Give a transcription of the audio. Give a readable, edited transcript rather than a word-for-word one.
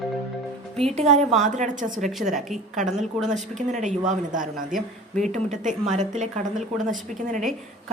വീട്ടുകാരെ വാതിലടച്ച് സുരക്ഷിതരാക്കി. കടന്നൽ കൂട് നശിപ്പിക്കുന്നതിനിടെ യുവാവിന് ദാരുണാന്ത്യം. വീട്ടുമുറ്റത്തെ മരത്തിലെ കടന്നൽ കൂട് നശിപ്പിക്കുന്നതിനിടെ.